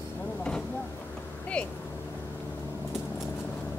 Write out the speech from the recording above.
Sí.